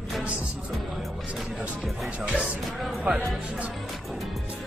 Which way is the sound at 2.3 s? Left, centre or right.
Centre.